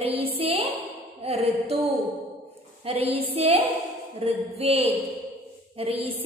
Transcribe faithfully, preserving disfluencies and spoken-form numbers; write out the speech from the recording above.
री से ऋतु, री से ऋग्वेद, री।